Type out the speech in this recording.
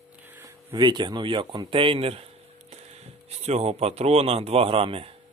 Витягнув я контейнер з цього патрона 2 грами.